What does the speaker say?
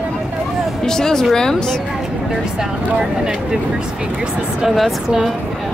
You see those rooms? Look, their sound bar connected for speaker system. Oh, that's cool. Yeah.